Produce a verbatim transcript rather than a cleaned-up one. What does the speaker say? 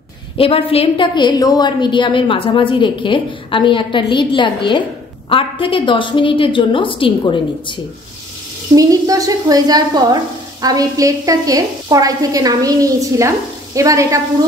এবার ফ্লেমটাকে লো আর মিডিয়ামের মাঝামাঝি রেখে আমি একটা লিড লাগিয়ে আট থেকে দশ মিনিটের জন্য স্টিম করে নিচ্ছি। মিনিট দশেক হয়ে যাওয়ার পর আমি প্লেটটাকে কড়াই থেকে নামিয়ে নিয়েছিলাম। এবার এটা পুরো